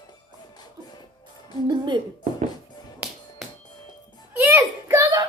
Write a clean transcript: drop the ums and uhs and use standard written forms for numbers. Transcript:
Yes! Kazandım.